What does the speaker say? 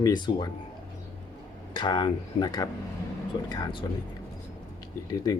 มีส่วน คางนะครับ ส่วนคางส่วนนี้ อีกนิดนึง